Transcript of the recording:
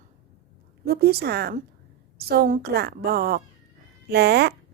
รูปที่ 3 ทรงกระบอก และ